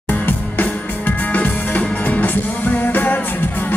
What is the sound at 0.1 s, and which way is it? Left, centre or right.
Music, left.